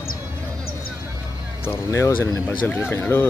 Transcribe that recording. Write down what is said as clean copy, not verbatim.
Torneos en el embalse del río Cañaveruelas.